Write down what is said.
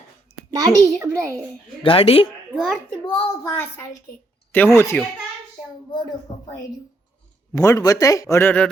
ગાડી જબરાઈ. ગાડી? જોરથી બહુ ફાસ્ટ ચાલતી. તે શું થયું? તે બોડું કપાઈ ગયું. મોઢ બતાય. અરે અરે.